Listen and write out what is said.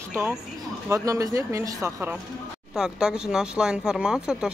Что в одном из них меньше сахара. Так, также нашла информацию, то,